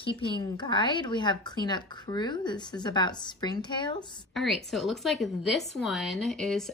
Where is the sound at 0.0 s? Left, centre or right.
Centre.